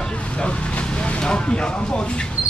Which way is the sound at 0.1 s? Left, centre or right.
Left.